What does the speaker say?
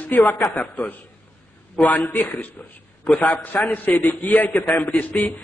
Ο ακάθαρτος, ο αντίχριστος, που θα αυξάνει σε ηλικία και θα εμπληστεί.